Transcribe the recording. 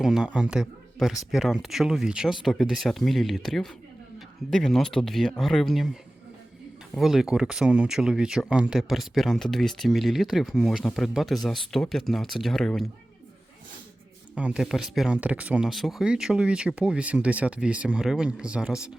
Антиперспірант чоловіча 150 мл 92 гривні. Велику Рексону чоловічу антиперспірант 200 мл можна придбати за 115 гривень. Антиперспірант Рексона сухий чоловічий по 88 гривень зараз.